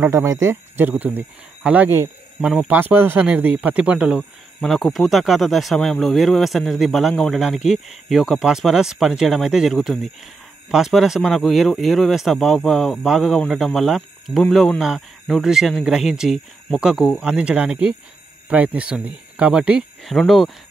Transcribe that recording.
ఉండటం అయితే జరుగుతుంది. అలాగే మనము ఫాస్ఫరస్ అనేది పత్తి పంటలో మనకు పూత కాత దశ సమయంలో వేరు వ్యవస్థ అనేది బలంగా ఉండడానికి ఈ యొక్క ఫాస్ఫరస్ పనిచేయడం అయితే జరుగుతుంది. ఫాస్ఫరస్ మనకు ఏరు వ్యవస్థ బాగా ఉండటం వల్ల భూమిలో ఉన్న న్యూట్రిషన్ గ్రహించి మొక్కకు అందించడానికి ప్రయత్నిస్తుంది. కాబట్టి రెండో.